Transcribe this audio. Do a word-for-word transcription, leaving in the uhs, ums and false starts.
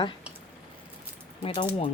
ไม่ต้องห่วง